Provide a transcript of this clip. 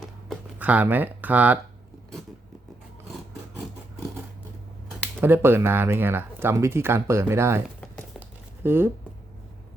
ขาดไหมขาด ไม่ได้เปิดนานเป็นไงล่ะจำวิธีการเปิดไม่ได้ ปึ๊บ